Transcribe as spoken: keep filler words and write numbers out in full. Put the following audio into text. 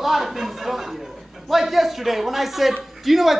A lot of things, don't you? Like yesterday when I said, do you know what